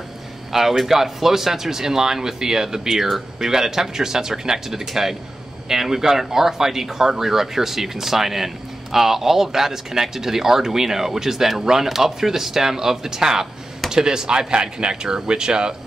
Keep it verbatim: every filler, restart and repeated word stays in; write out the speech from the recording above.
Uh, we've got flow sensors in line with the, uh, the beer. We've got a temperature sensor connected to the keg, and we've got an R F I D card reader up here so you can sign in. Uh, all of that is connected to the Arduino, which is then run up through the stem of the tap to this iPad connector, which uh,